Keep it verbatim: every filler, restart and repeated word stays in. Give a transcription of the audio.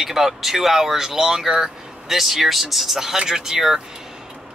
About two hours longer this year since it's the hundredth year.